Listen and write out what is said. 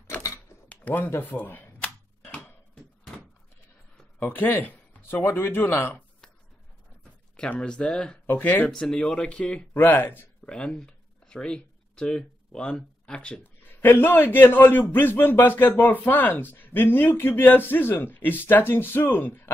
Wonderful. Okay, so what do we do now? Camera's there. Okay. Script's in the autocue. Right. And 3, 2, 1, action. Hello again, all you Brisbane basketball fans. The new QBL season is starting soon.